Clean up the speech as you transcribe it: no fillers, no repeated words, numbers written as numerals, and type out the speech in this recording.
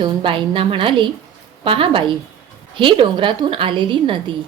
घेऊन बाईंना म्हणाली, पहा बाई, ही डोंगरातून आलेली नदी.